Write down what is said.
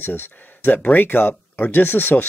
That break up or disassociate.